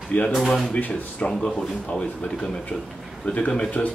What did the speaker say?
The other one which has stronger holding power is vertical mattress. Vertical mattress.